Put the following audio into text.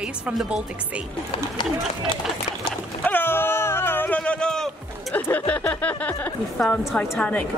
From the Baltic Sea. Hello! Hello, hello, hello. We found Titanic.